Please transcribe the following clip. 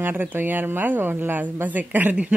A retollar más o las va a secar de una.